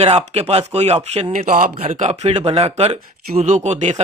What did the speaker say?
अगर आपके पास कोई ऑप्शन नहीं तो आप घर का फीड बनाकर चूजों को दे सकते।